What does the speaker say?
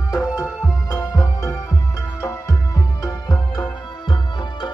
(no speech)